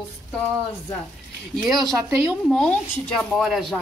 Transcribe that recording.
Gostosa. E eu já tenho um monte de amora já.